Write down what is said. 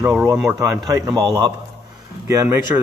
Over one more time, tighten them all up. Again, make sure